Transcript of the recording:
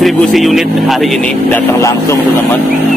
Distribusi unit hari ini datang langsung teman-teman.